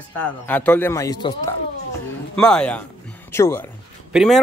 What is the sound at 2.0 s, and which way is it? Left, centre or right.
A man's voice, centre.